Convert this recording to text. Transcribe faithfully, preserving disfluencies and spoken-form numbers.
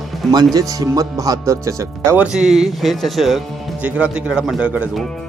म्हणजेच हिम्मत बहादर चषक. यावर्षी हे चषक जे क्रांती क्रीडा मंडळाकडे जो.